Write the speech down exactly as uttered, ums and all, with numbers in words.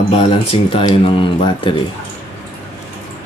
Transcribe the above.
Balancing tayo ng battery.